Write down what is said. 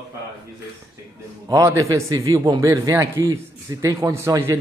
Ó, Defesa Civil, bombeiro, vem aqui, se tem condições de